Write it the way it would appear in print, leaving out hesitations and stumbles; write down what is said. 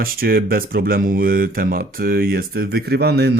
Bez problemu temat jest wykrywany.